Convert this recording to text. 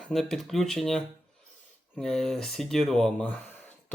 На підключення CD-ROM.